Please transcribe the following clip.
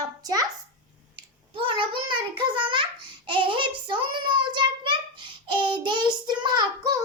Yapacağız. Sonra bunları kazanan hepsi onun olacak ve değiştirme hakkı.